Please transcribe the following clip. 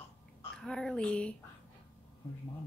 Carly. Where's Mommy?